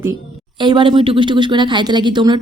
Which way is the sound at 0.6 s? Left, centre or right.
Centre.